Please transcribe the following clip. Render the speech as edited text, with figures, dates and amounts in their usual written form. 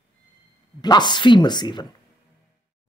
Blasphemous even.